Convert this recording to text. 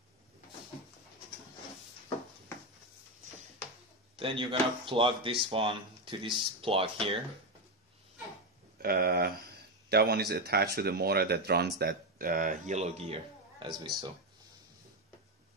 Then you're gonna plug this one to this plug here. That one is attached to the motor that runs that yellow gear, as we saw.